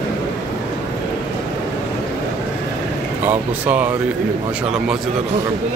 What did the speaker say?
आपको सारी माशाअल्लाह मस्जिद अल हरम।